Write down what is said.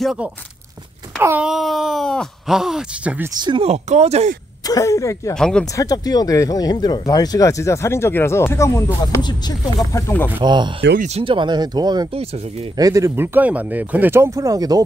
피하고. 아 진짜 미친놈. 꺼져 이 방금 살짝 뛰었는데 형님 힘들어요. 날씨가 진짜 살인적이라서. 체감 온도가 37도인가 8도인가. 아, 여기 진짜 많아요. 형님. 도마뱀 또 있어 저기. 애들이 물가에 많네. 근데 점프를 하는 게 너무.